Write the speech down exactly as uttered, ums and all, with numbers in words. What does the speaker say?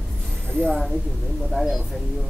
阿姨啊，你條女冇帶遊戲喎。